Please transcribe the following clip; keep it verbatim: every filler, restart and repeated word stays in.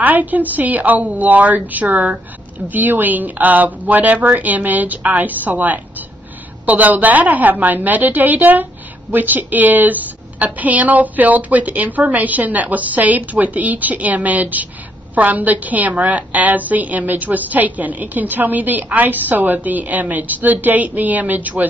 I can see a larger viewing of whatever image I select. Below that, I have my metadata, which is a panel filled with information that was saved with each image from the camera as the image was taken. It can tell me the I S O of the image, the date the image was